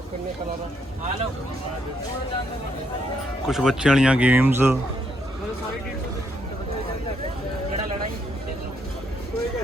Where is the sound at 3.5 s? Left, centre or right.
Centre.